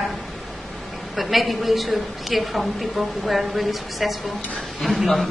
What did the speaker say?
But maybe we should hear from people who were really successful.